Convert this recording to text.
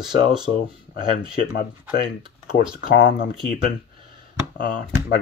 Sell, so I had him ship my thing. Of course, the Kong I'm keeping. My